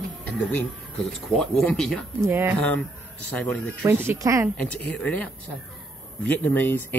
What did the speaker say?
And the wind, because it's quite warm here. Yeah. To save on electricity. When she can. And to air it out. So Vietnamese.